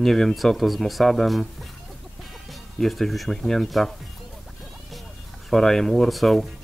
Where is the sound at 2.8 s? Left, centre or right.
Centre.